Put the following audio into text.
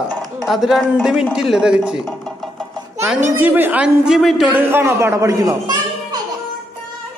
അത് 2 മിനിറ്റ് ഇല്ല തികച്ച്. 5 മിനിറ്റോട് കാണാപ്പാടം പഠിക്കണം.